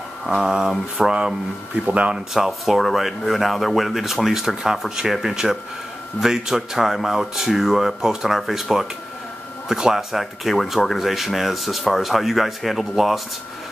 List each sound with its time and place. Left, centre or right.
0.3 s a sound: centre
1.8 s speech: centre
2.1 s speech: centre